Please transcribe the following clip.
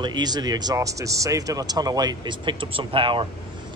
Easy. The exhaust has saved him a ton of weight. He's picked up some power.